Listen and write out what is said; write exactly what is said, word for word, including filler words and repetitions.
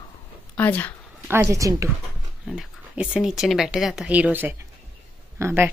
आजा आजा चिंटू, देखो इससे नीचे नहीं बैठे जाता हीरो से। हाँ बैठ।